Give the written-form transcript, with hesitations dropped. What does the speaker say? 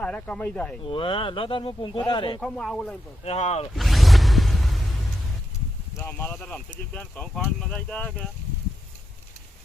હારે કમાઈ જાય. ઓવે, લો તાર હું પૂંખું તારે. પંખો હું આવું લઈને પછી. એ હારું. લો, અમારા તો રમતુજી બેન ઘઉં ખાવાની મજા આવી જાય કે.